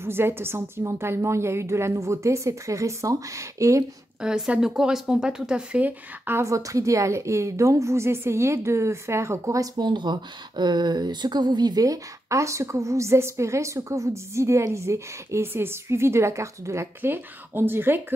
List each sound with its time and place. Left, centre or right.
0.0 s speech: right
4.2 s speech: centre
6.4 s speech: right
9.8 s speech: right